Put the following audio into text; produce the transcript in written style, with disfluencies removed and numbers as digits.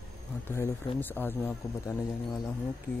हाँ तो hello friends, आज मैं आपको बताने जाने वाला हूँ कि।